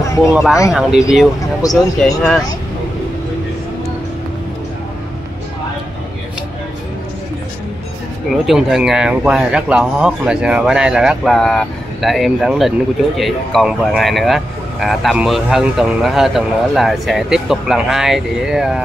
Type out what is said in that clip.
Buôn bán hàng đều đều nha cô chú anh chị ha. Nói chung thì ngày hôm qua rất là hot mà bữa nay là rất là em khẳng định của chú chị. Còn vài ngày nữa, tầm 10 hơn tuần nữa, hơn tuần nữa là sẽ tiếp tục lần hai để.